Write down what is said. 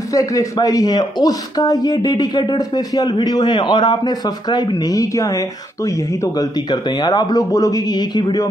Insect expiry है उसका ये dedicated special video है और आपने सब्सक्राइब नहीं किया है तो यही तो गलती करते हैं यार। आप लोग बोलोगे कि एक ही वीडियो।